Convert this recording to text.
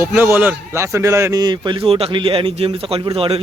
Opener bowler last संडेला यांनी पहिलीच ओव्हर टाकलेली आहे आणि जीएमडीचा कॉन्फिडन्स वाढवलेला.